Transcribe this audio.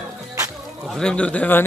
אוכלים דובדבנים.